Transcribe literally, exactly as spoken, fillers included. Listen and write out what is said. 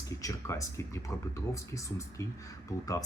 Черкаській, Дніпропетровській, Сумській, Полтавській.